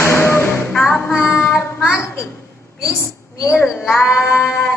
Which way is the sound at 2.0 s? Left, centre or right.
Left.